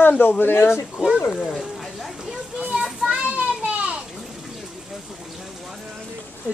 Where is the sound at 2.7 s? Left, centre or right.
Centre.